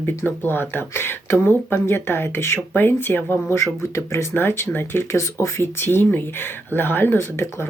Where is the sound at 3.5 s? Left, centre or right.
Left.